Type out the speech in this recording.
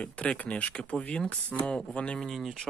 Три книжки по Вінкс, ну вони мені нічого.